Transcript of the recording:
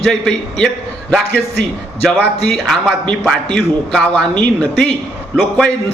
વિજયભાઈ, એક રાકેશસિંહ જવાથી આમ આદમી પાર્ટી રોકાવાની નથી. લોકોએ.